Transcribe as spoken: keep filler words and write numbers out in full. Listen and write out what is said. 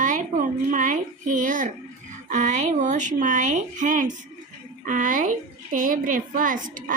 I comb my hair. I wash my hands. I take breakfast.